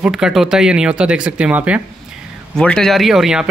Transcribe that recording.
Cut होता है या नहीं होता, देख सकते हैं वहाँ पे वोल्टेज आ रही है और यहाँ पे।